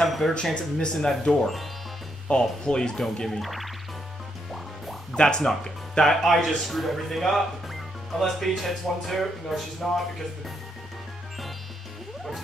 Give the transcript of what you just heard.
Have a better chance at missing that door. Oh, please don't give me. That's not good. That I just screwed everything up. Unless Peach hits 1, 2. No, she's not, because the...